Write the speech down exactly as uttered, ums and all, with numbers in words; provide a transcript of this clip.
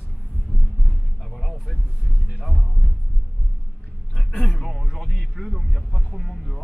Bah voilà, en fait, le truc il est là. Hein. Bon, aujourd'hui il pleut, donc il n'y a pas trop de monde dehors.